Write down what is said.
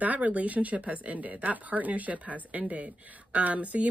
That relationship has ended. That partnership has ended. So you